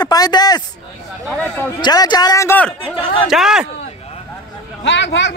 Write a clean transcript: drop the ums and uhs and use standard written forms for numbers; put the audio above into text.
35। चले चले अंगूर चल। भाग भाग।